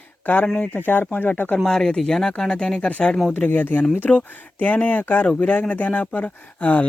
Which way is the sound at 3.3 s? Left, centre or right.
Left.